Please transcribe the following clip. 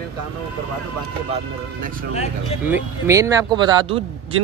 काम है वो करवा दो, बाकी बाद में नेक्स्ट राउंड में करवा। मेन मैं आपको बता दूं, जिन।